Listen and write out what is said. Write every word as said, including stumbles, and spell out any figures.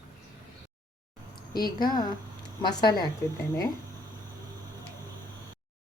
ಈಗ ಮಸಾಲೆ ಹಾಕ್ತಿದ್ದೇನೆ.